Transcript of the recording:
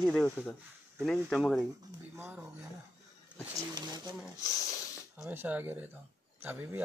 देखो सर, इन्हें चमक रही। बीमार हो गया ना, इसलिए नहीं तो मैं हमेशा आगे रहता हूँ, अभी भी।